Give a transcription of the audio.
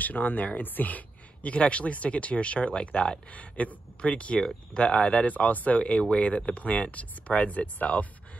Push it on there and see. You could actually stick it to your shirt like that. It's pretty cute. But that is also a way that the plant spreads itself.